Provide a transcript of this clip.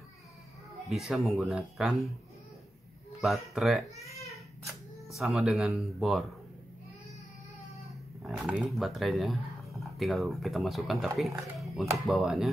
Bisa menggunakan baterai sama dengan bor. Nah, ini baterainya tinggal kita masukkan, tapi untuk bawahnya.